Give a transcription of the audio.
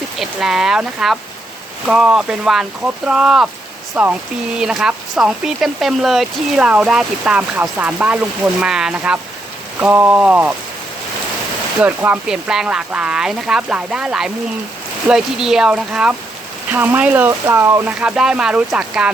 11 แล้วนะครับ ก็เป็นวันครบรอบ 2 ปีนะครับ 2 ปีเต็มๆเลยที่เราได้ติดตามข่าวสารบ้านลุงพลมานะครับ ก็ เกิดความเปลี่ยนแปลงหลากหลายนะครับ หลายด้านหลายมุมเลยทีเดียวนะครับทำให้เรานะครับได้มารู้จักกัน